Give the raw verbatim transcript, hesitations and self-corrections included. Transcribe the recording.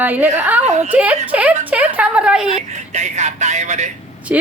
เรียกว่าเอ้าชิดชิดชิดทำอะไรอีก ใจขาดตายมาดิ